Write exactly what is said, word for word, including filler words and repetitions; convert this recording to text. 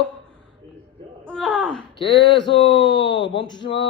계속 멈추지 마.